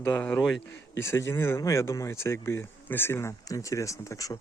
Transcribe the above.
Рой і соединили. Ну, я думаю, це якби не сильно інтересно, так що.